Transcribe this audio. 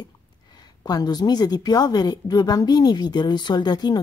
Quando smise di piovere, due bambini videro il soldatino.